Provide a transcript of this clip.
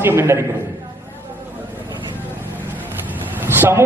என்ன இருக்கிறது? சமூக.